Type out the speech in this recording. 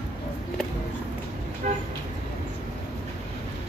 (no speech)